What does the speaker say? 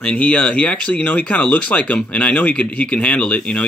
And he actually, you know, he kind of looks like him, and I know he can handle it. You know,